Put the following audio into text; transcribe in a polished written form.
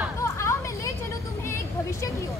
तो आओ मैं ले चलूं तुम्हें एक भविष्य की ओर।